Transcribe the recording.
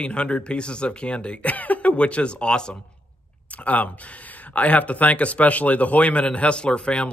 1,500 pieces of candy, which is awesome. I have to thank especially the Hoyman and Hessler family.